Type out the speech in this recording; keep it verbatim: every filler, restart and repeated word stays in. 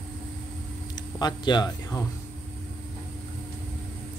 Quá trời không.